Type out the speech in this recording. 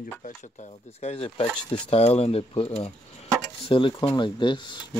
You patch a tile. These guys, they patch this tile and they put silicone like this.